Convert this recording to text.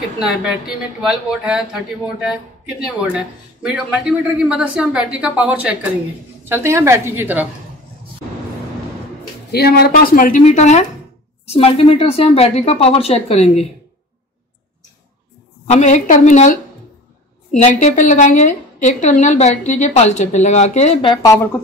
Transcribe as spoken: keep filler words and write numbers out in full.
कितना है, बैटरी में ट्वेल्व वोल्ट है, थर्टी वोल्ट है, कितने वोल्ट है। मल्टीमीटर की मदद से हम बैटरी का पावर चेक करेंगे। चलते हैं बैटरी की तरफ। ये हमारे पास मल्टीमीटर है, इस मल्टीमीटर से हम बैटरी का पावर चेक करेंगे। हम एक टर्मिनल नेगेटिव पे लगाएंगे, एक टर्मिनल बैटरी के पॉजिटिव पे लगा के पावर को।